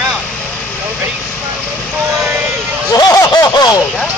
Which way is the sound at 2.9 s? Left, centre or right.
Left.